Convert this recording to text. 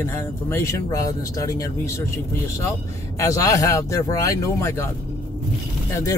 Information rather than studying and researching for yourself, as I have. Therefore, I know my God. And